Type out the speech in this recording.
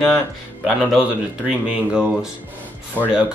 Not, but I know those are the three main goals for the upcoming.